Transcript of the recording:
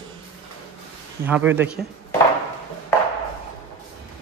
यहाँ पे भी देखिए।